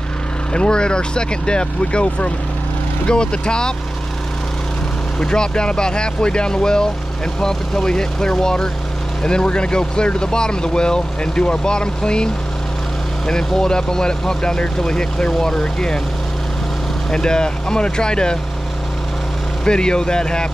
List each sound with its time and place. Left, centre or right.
0.5 s speech: left
5.2 s speech: left
13.3 s speech: centre
17.1 s speech: centre
19.6 s speech: left